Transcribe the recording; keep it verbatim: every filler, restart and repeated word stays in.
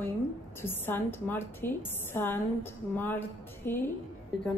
To Sant Marti. Sant Marti. We're gonna